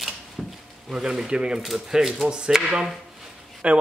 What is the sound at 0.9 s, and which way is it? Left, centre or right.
Speech, centre.